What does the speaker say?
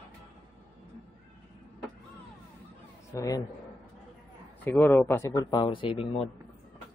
So, ayan. Siguro, possible power saving mode.